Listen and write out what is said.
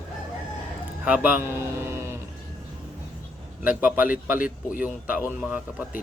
Habang nagpapalit-palit po yung taon, mga kapatid.